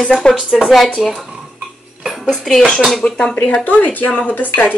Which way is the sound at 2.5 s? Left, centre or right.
Centre.